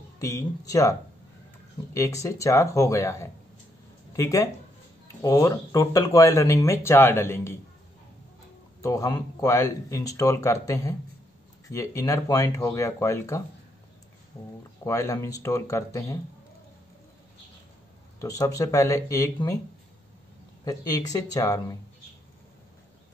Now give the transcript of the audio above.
3 4, 1 से 4 हो गया है, ठीक है। और total coil running में 4 डलेंगी। तो हम कॉइल इंस्टॉल करते हैं। ये इनर पॉइंट हो गया कॉइल का, और कॉइल हम इंस्टॉल करते हैं। तो सबसे पहले 1 में, फिर 1 से 4 में।